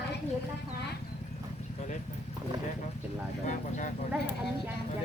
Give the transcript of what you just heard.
ายผืนนะคะ ตัวเล็ก เป็นลายแบบ ได้อันนี้ยัง